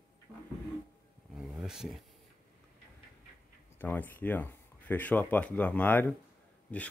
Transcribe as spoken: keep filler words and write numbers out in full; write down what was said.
Agora sim. Então aqui, ó, fechou a porta do armário.